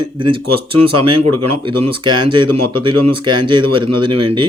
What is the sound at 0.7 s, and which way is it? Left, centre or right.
Speech, right.